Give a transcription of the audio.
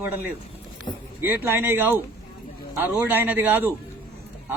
ఇవ్వడం లేదు. గేట్లు ఆయనవి కావు, ఆ రోడ్డు ఆయనది కాదు.